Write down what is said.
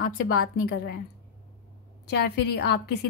आपसे बात नहीं कर रहे हैं, चाहे फिर आप किसी।